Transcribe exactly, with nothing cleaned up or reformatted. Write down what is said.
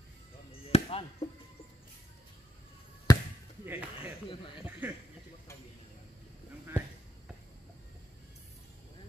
Banh. Năm hai.